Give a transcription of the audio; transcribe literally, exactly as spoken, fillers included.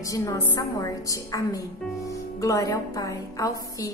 De nossa morte. Amém. Glória ao Pai, ao Filho.